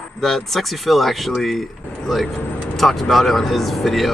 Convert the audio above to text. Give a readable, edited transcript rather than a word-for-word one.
That Sexy Phil actually like talked about it on his video.